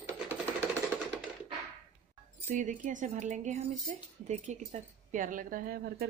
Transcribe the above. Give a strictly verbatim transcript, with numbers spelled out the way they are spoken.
तो ये देखिए ऐसे भर लेंगे हम इसे। देखिए कितना प्यारा लग रहा है भरकर।